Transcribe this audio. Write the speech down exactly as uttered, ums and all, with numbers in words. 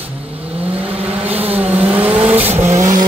(no speech)